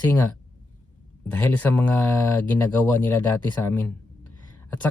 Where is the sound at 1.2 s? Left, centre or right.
Centre.